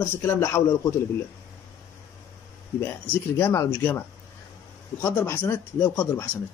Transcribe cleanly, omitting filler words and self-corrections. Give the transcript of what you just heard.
نفس الكلام لا حول ولا قوة الا بالله. يبقى ذكر جامع ولا مش جامع؟ يقدر بحسنات؟ لا يقدر بحسنات.